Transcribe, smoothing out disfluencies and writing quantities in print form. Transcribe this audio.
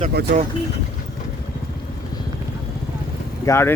શકો છો ગાર્ડન.